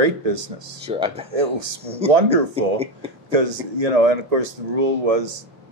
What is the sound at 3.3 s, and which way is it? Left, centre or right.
Speech, right.